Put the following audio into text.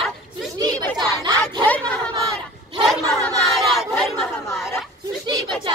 सृष्टि बचाना धर्म हमारा, धर्म हमारा, धर्म हमारा, सृष्टि बचाना.